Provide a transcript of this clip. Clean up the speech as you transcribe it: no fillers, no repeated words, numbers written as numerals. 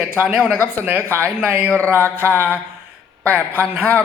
Channel นะครับเสนอขายในราคา 8,500